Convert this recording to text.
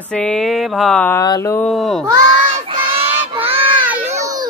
से भालू।